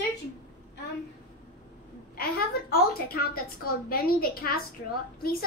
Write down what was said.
Search, I have an alt account that's called Benny DeCastro. Please